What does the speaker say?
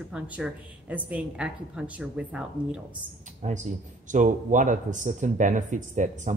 Acupuncture as being acupuncture without needles. I see. So what are the certain benefits that